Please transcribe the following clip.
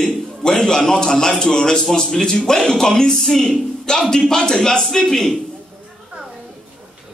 When you are not alive to your responsibility, when you commit sin, you have departed, you are sleeping.